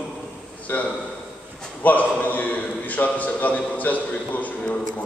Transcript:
Це важко мені вмішатися в даний процес, по того, що я.